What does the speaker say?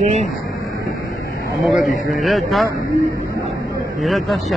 A Mogadiscio. In realtà siamo.